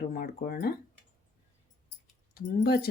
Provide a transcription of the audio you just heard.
ಮಾಡ್ಕೊಳ್ಳೋಣ. ತುಂಬ.